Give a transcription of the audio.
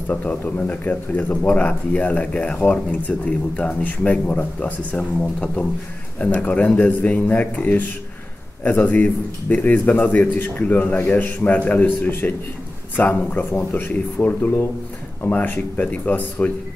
Biztathatom önöket, hogy ez a baráti jellege 35 év után is megmaradt, azt hiszem mondhatom, ennek a rendezvénynek, és ez az év részben azért is különleges, mert először is egy számunkra fontos évforduló, a másik pedig az, hogy